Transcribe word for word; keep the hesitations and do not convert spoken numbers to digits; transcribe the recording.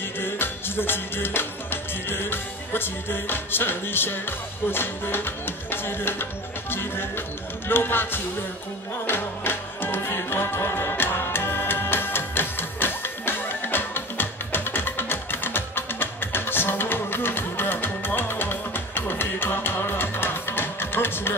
Jídé, Jídé ti dé, Jídé, ó ti dé, ṣẹ̀ríṣẹ́, ó ti dé, Jídé, Jídé, ló bá tilẹ̀kùn mọ́ wọn, ó fi kọ́kọ́rọ́ pa. Sanwó-Olú tilẹ̀kùn mọ́ wọn, ó fi kọ́kọ́rọ́ pa. Ó tilẹ̀.